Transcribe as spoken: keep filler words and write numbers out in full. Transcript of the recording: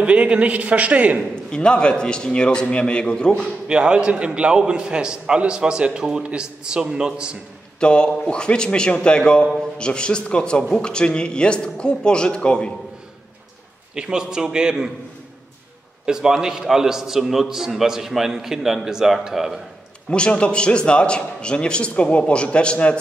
Wege nicht verstehen, I nawet jeśli nie rozumiemy Jego dróg, wir halten im Glauben fest, alles, was er tut, ist zum Nutzen. To uchwyćmy się tego, że wszystko, co Bóg czyni, jest ku pożytkowi. Ich muss zugeben, es war nicht alles zum Nutzen, was ich meinen Kindern gesagt habe. Muszę to przyznać, że nie wszystko było pożyteczne,